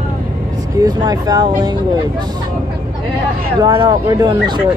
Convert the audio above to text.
Excuse my foul language. You wanna know what? We're doing the short.